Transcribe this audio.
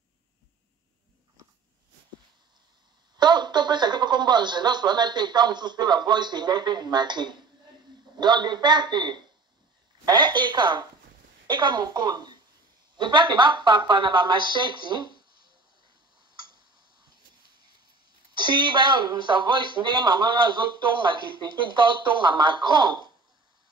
Topesaki mpe kombo Angelos wana te, ntango mosusu mpe bavoice engai mpe bima te. Donc de peur que eka mokonzi, de peur que bapapa na bamacheti ti baya kobimisa voice ndenge mama wana azotonga Tshisekedi, ta otonga Macron.